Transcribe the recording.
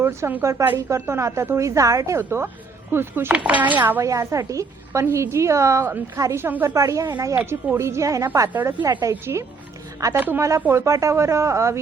शंकरपाळी करतो ना, तर थोडी जाड ठेवतो, खुसखुशीतपणा यावं यासाठी. पण ही जी खारी शंकरपाळी आहे ना, याची पोळी जी आहे ना पातळच लाटायची. आता तुम्हाला पोळपाटावर.